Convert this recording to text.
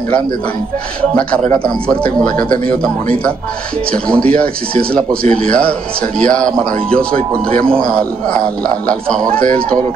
Grande, una carrera tan fuerte como la que ha tenido, tan bonita. Si algún día existiese la posibilidad, sería maravilloso y pondríamos al favor de él todo lo